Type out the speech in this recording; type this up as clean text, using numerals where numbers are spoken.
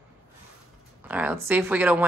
All right, let's see if we get a win.